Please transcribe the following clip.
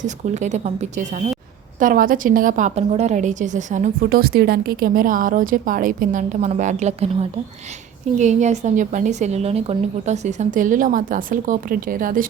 స్కూల్కి అయితే పంపించేశాను. తర్వాత చిన్నగా పాపను కూడా రెడీ చేసేసాను. ఫొటోస్ తీయడానికి కెమెరా ఆ రోజే పాడైపోయిందంటే మన బ్యాడ్ లక్ అనమాట. ఇంకేం చేస్తాం చెప్పండి. సెల్లులోనే కొన్ని ఫొటోస్ తీసాం. సెల్లులో మాత్రం అసలు కోఆపరేట్ చేయరు. అదే.